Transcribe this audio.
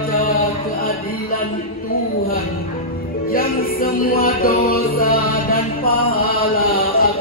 Keadilan Tuhan yang semua dosa dan pahala.